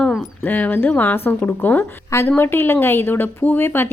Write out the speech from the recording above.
வந்து வாசம் கொடுக்கும். அது மட்டும் இல்லைங்க, இதோட பூவே.